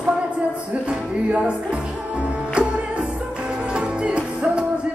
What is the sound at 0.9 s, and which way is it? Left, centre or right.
Music, centre.